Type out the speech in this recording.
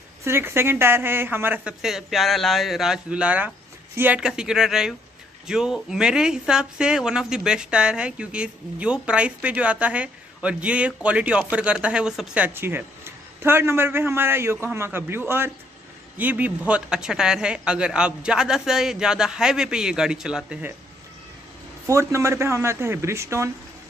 Second tyre है हमारा सबसे प्यारा राज दुलारा सीएट का सिक्योर ड्राइव, जो मेरे हिसाब से one of the best tyre है, क्योंकि जो प्राइस पे जो आता है और जो ये क्वालिटी ऑफर करता है वो सबसे अच्छी है। थर्ड नंबर पे हमारा योकोहामा का ब्लू अर्थ, ये भी बहुत अच्छा टायर है अगर आप ज़्यादा से ज़्यादा हाईवे पे ये गाड़ी चलाते हैं। फोर्थ नंबर पे हम आते हैं ब्रिजस्टोन।